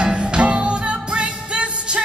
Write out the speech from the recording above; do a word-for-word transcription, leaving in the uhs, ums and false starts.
Gonna break this chain.